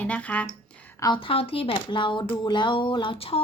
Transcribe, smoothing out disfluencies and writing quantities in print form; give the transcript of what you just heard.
นะคะ เอาเท่าที่แบบเราดูแล้วเราชอบ